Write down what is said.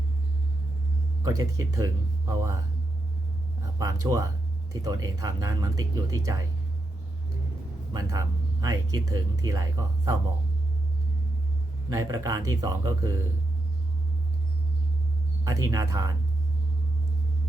ก็จะคิดถึงเพราะว่า ความชั่วที่ตนเองทำนั้นมันติดอยู่ที่ใจ มันทำให้คิดถึงทีไรก็เศร้าหมอง ในประการที่สองก็คือ อทินนาทาน